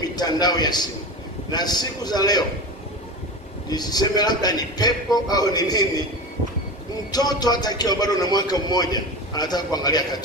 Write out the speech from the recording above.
Mitandao ya simu. Na siku za leo, nisiseme labda ni pepo au ni nini, mtoto hata akiwa bado na mwaka mmoja anataka kuangalia.